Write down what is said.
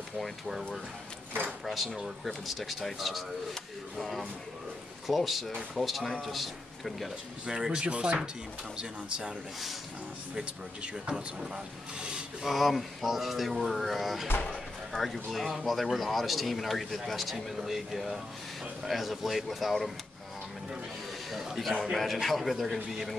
Point where we're pressing or we're gripping sticks tight. It's just close tonight. Just couldn't get it. Very explosive team comes in on Saturday. Pittsburgh. Just your thoughts on Crosby? Well, they were arguably, well, they were the hottest team and arguably the best team in the league as of late without them. And you can only imagine how good they're going to be even.